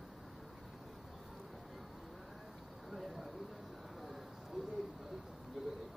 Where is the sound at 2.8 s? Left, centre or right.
Centre.